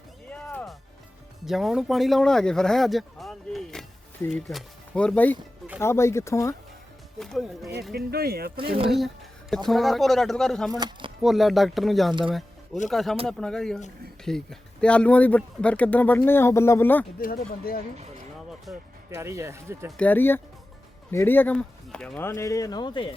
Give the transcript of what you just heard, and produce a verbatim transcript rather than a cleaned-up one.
ਜਮਾਂ ਨੂੰ ਪਾਣੀ ਲਾਉਣ ਆ ਗਏ ਫਿਰ ਹੈ ਅੱਜ? ਹਾਂਜੀ। ਠੀਕ ਆ। ਹੋਰ ਬਾਈ, ਆ ਬਾਈ ਕਿੱਥੋਂ ਆ? ਇਹ ਪਿੰਡੋਂ ਹੀ ਆ ਆਪਣੇ। ਪਿੰਡੋਂ ਹੀ ਆ। ਕਿੱਥੋਂ ਆ? ਭੋਲੇ ਡਾਕਟਰ ਘਰ ਸਾਹਮਣੇ। ਭੋਲਾ ਡਾਕਟਰ ਨੂੰ ਜਾਣਦਾ ਮੈਂ। ਉਹਦੇ ਘਰ ਸਾਹਮਣੇ ਆਪਣਾ ਘਰ ਹੀ ਆ। ਠੀਕ ਹੈ। ਤੇ ਆਲੂਆਂ ਦੀ ਵੱ- ਫਿਰ ਕਿੱਦਾਂ ਵੱਢਣੇ ਆ ਉਹ ਬੱਲਾ ਬੁੱਲਾ? ਇੱਥੇ ਸਾਡੇ ਬੰਦੇ ਆ ਗਏ। ਬੱਲਾ ਬਸ ਤਿਆਰੀ ਹੈ। ਤਿਆਰੀ ਆ, ਨੇੜੇ ਆ ਕੰਮ? ਜਮਾ ਨੇੜੇ ਨੌ ਤੇ।